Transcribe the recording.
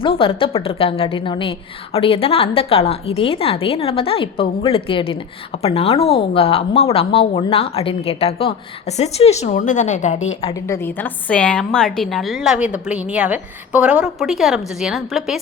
வருத்தப்பட்டிருக்காங்க அப்படின்னோடனே, அப்படி எதெல்லாம் அந்த காலம், இதே தான் அதே நிலமை தான் இப்போ உங்களுக்கு அப்படின்னு. அப்போ நானும் உங்கள் அம்மாவோட அம்மாவும் ஒன்றா அப்படின்னு கேட்டாக்கும், சுச்சுவேஷன் ஒன்று தானே டாடி அப்படின்றது. இதெல்லாம் செம்ம அடி நல்லாவே இந்த பிள்ளை இனியாவே இப்போ வர வர பிடிக்க ஆரம்பிச்சிருச்சு. ஏன்னா அந்த பிள்ளை பேச.